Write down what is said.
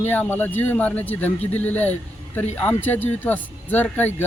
आम्हाला जीवे मारण्याची धमकी दिलेली आहे. तरी आमच्या जीवित्वास जर काही.